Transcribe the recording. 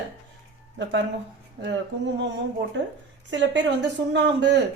இந்த பாருங்க, குங்குமமும் போட்டு சில பேர் வந்து சுண்ணாம்பு.